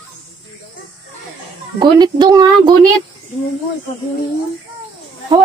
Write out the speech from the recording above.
Gunit dong ha, gunit.